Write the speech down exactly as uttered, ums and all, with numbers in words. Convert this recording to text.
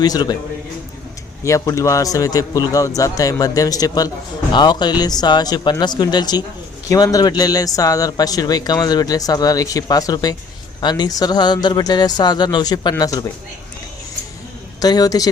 वीस रुपये. या पुढील बाजार समिती पुलगाव जात आहे मध्यम स्टेपल. आवक आलेली सहाशे पन्नास क्विंटलची. किमान दर भेटलेले आहे सहा हजार पाचशे रुपये, कमाल दर भेटले सात हजार एकशे पाच रुपये आणि सर्वसाधारण दर भेटलेले आहे सहा हजार नऊशे पन्नास रुपये. तर हे होते.